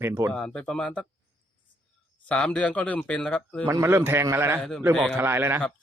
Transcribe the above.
เห็นผล ผ่านไปประมาณสัก3 เดือนก็เริ่มเป็นแล้วครับ มันเริ่มแทงมาแล้วนะ ใช่ เริ่มออกทลายแล้วนะ ครับ